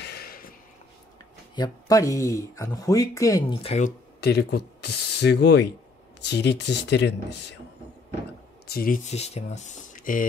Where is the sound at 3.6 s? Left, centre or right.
Left.